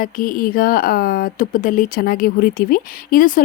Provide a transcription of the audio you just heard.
ಹಾಕಿ ಈಗ ತುಪ್ಪದಲ್ಲಿ ಚೆನ್ನಾಗಿ ಹುರಿತೀವಿ. ಇದು ಸ್ವಲ್ಪ.